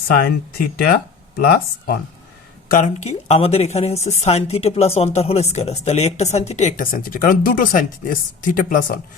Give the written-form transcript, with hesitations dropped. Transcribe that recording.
Sine theta plus one. কারণ কি? আমাদের এখানে হচ্ছে sine theta plus one তার হোল স্কোয়ার আছে। তাহলে একটা সাইন থিটা, একটা সাইন থিটা, কারণ দুটো sine theta plus one.